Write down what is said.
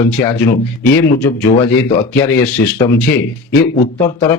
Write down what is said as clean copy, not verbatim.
છે આજનું, એ મુજબ જોવા જઈએ તો અત્યારે એ સિસ્ટમ છે એ ઉત્તર તરફ.